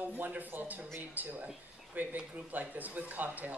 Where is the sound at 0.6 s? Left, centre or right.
Right.